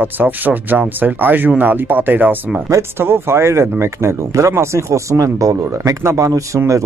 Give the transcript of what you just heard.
Շրջանցել արյունալի պատերազմը։ Մեծ թվով հայեր են մեկնելու։ Դրա մասին խոսում են բոլորը։ Մեկնաբանություններում։